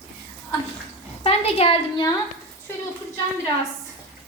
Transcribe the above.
Ay, ben de geldim ya. Şöyle oturacağım biraz.